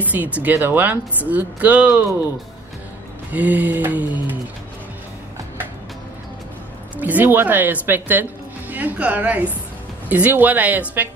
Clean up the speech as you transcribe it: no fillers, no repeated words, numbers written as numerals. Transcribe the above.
See it together. One, two, go. Hey. Is it what I expected? Rice. Is it what I expected?